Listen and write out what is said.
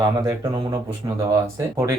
আমাদের একটা নমুনা প্রশ্ন দেওয়া আছে, 4x।